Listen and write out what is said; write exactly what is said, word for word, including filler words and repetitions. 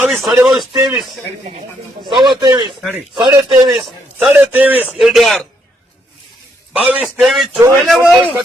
बावीस, साडे बावीस, तेवीस, सव्वा तेवीस, साडे तेवीस, साडे तेवीस, एडीआर, बावीस, तेवीस, चोवीस, पंचवीस.